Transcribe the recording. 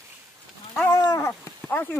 Ah,